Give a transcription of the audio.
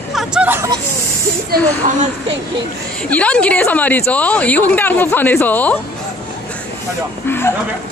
다 쳐다봐. 힘세고 강한 spanking. 이런 길에서 말이죠. 이 홍대 한복판에서.